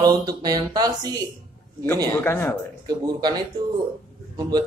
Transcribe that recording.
Kalau untuk mental sih gimana ya? Keburukannya apa ya? Keburukannya itu membuat